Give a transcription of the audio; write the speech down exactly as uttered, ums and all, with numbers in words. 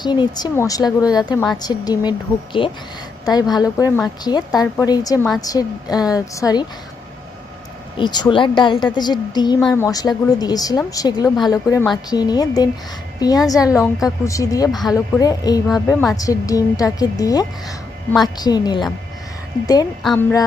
নিচ্ছি মশলাগুলো যাতে মাছের ডিমে ঢোকে, তাই ভালো করে মাখিয়ে তারপরে এই যে মাছের সরি এই ছোলার ডালটাতে যে ডিম আর মশলাগুলো দিয়েছিলাম সেগুলো ভালো করে মাখিয়ে নিয়ে দেন পেঁয়াজ আর লঙ্কা কুচি দিয়ে ভালো করে এইভাবে মাছের ডিমটাকে দিয়ে মাখিয়ে নিলাম। দেন আমরা।